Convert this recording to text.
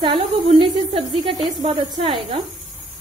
मसालों को भुनने से सब्जी का टेस्ट बहुत अच्छा आएगा।